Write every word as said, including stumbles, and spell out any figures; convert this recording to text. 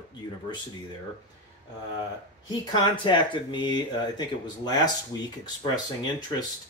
University there. Uh, he contacted me, uh, I think it was last week, expressing interest.